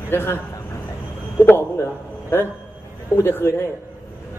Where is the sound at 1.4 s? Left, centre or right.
Left.